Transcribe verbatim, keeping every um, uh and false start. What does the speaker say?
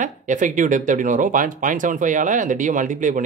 Effective depth அப்படின்னு வரும். Point point seven ஃபைவால் அந்த டியை மல்டிப்ளை பண்ணி.